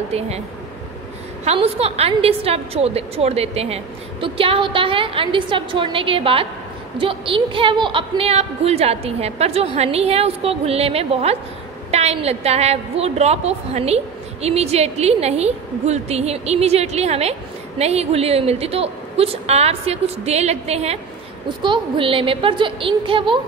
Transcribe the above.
हैं, हम उसको अनडिस्टर्ब छोड़ देते हैं। तो क्या होता है, अनडिस्टर्ब छोड़ने के बाद जो इंक है वो अपने आप घुल जाती है, पर जो हनी है उसको घुलने में बहुत टाइम लगता है। वो drop of honey immediately नहीं घुलती, इमीडिएटली हमें नहीं घुली हुई मिलती, तो कुछ आवर्स या कुछ डे लगते हैं उसको घुलने में। पर जो इंक है वो